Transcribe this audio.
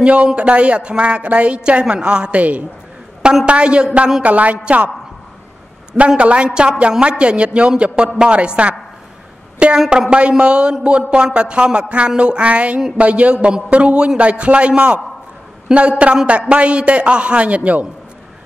ញោមក្តីអាត្មាក្តីចេះមិនអស់ទេ ប៉ុន្តែយើងដឹងកន្លែងចប់ ដឹងកន្លែងចប់យ៉ាងម៉េចជាញាតិញោមជាពុទ្ធបរិស័ទទាំង 84000 បឋមខណ្ឌនោះឯង បើយើងបំព្រួញដោយខ្លីមក នៅត្រឹមតែ3ទេអស់ហើយញាតិញោម។